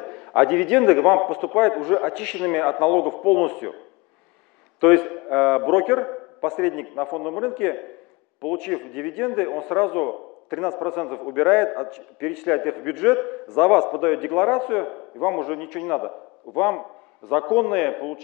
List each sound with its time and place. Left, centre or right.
0.0 s a man's voice: centre